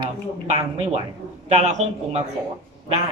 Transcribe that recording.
ปังไม่ไหว ดาราฮ่องกงมาขอได้。